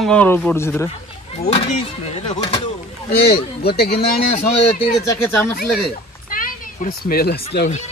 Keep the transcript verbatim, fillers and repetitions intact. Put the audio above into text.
କଣ ପଡୁଛି ସେଥିରେ? ଏ ଗୋଟେ ଗିନା ଆଣିବା ସମୟ ଏତିକି ଚାଖେ ଚାମଚ ଲେଖେ। ପୁରା ସ୍ମେଲ୍ ଆସିଲା।